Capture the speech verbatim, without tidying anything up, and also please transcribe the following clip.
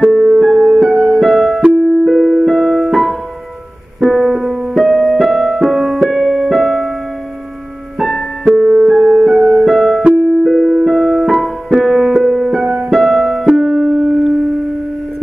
(no speech)